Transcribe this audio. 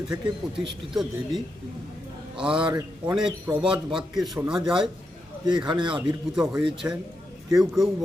থেকে প্রতিষ্ঠিত দেবী। আর অনেক প্রবাদ বাক্যে শোনা যায় যে এখানে আবির্ভূত হয়েছেন। কেউ কেউ।